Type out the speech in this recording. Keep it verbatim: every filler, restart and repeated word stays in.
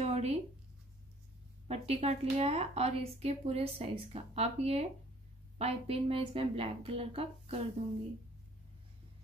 चौड़ी पट्टी काट लिया है और इसके पूरे साइज का। अब ये पाइपिंग मैं इसमें ब्लैक कलर का कर दूंगी।